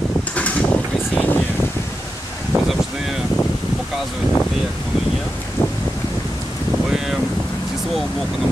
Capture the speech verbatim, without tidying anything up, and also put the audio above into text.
Завжди професійні, ви завжди показуєте те, як воно є. Ви зі свого боку.